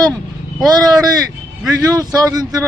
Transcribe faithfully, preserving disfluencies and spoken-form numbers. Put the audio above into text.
పోరాడి విజయం సాధించిన.